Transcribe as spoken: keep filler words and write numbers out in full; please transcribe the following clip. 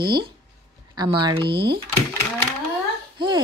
Amari? Hey.